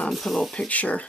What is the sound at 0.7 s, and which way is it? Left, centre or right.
Speech, left.